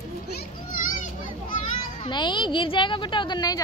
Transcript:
नहीं गिर जाएगा बेटा, उधर नहीं।